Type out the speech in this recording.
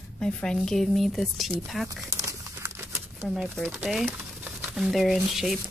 My friend gave me this tea pack for my birthday, and they're in shape